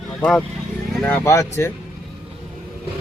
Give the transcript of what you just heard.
ભાત. અને આ ભાત છે.